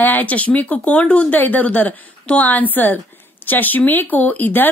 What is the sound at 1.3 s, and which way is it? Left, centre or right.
A woman's voice, left.